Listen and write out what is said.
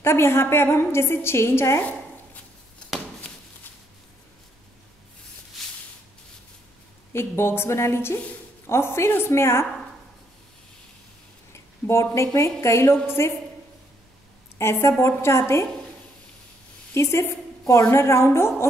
तब यहाँ पे अब हम जैसे 6 इंच आया, एक बॉक्स बना लीजिए और फिर उसमें आप बोट नेक में कई लोग सिर्फ ऐसा बोट चाहते हैं कि सिर्फ कॉर्नर राउंड हो और